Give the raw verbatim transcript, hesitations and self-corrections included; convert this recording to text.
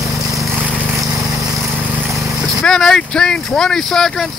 It's been eighteen, twenty seconds.